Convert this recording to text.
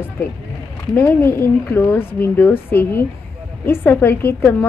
थे। मैंने in close Windows से ही इस सफ़र के तमाम।